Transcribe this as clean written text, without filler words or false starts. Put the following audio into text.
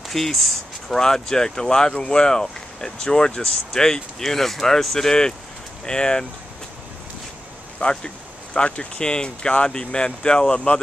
Peace Project, alive and well at Georgia State University. And Dr. King, Gandhi, Mandela, Mother